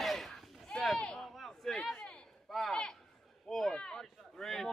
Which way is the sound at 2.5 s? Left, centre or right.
Centre.